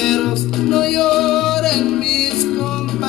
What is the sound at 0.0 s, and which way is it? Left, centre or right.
Music, centre.